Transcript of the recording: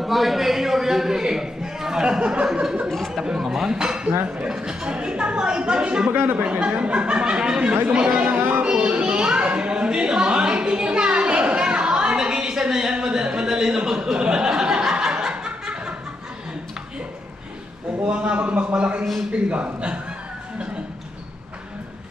By mayor yan eh. Stop mo naman. Ha? Kita mo, iba din. Gumagana ba yung ganyan? Ay, gumagana nga po. Hindi naman. Ay, pinipilit, gano'n. Ang nag-iisa na yan, madali na mag... Kukuha nga ako ng mas malaking pinggan.